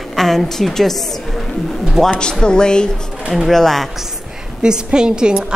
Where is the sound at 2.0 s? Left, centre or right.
Centre.